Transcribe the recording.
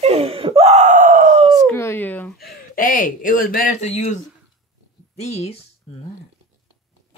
Screw you. Hey, it was better to use these than that.